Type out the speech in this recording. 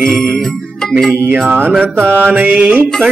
மெய்யான தானை.